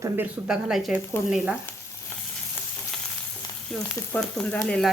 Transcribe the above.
कोथिंबीरसुद्धा घालायची आहे फोडणीला. व्यवस्थित परतून झालेला.